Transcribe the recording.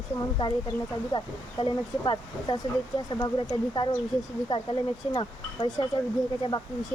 म्हणून कार्य करण्याचा अधिकार. कलम 105, संसदेच्या सभागृहाचे अधिकार व विशेषाधिकार. कलम 109, पैशाच्या विधेयकाच्या बाबतीत विशेष.